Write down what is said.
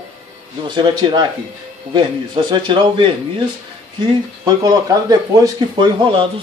Que você vai tirar aqui, o verniz. Você vai tirar o verniz que foi colocado depois que foi enrolado.